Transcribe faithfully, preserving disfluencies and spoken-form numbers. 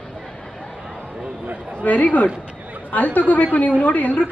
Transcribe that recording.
Very good. ಅಲ್ಲಿ ತಗೋಬೇಕು ನೀವು. ನೋಡಿ, ಎಲ್ಲರೂ.